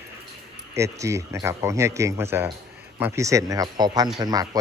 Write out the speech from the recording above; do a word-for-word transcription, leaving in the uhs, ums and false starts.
เอจีนะครับของเฮียเก่งเพิ่นจะมา present นะครับพอพันธุ์เพิ่นมากกว่า